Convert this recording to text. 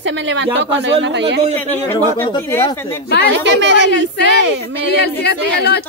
Se me levantó cuando yo me rayé. Pero ¿cuánto tiraste? Es que me deslicé. Y el 7 y el 8.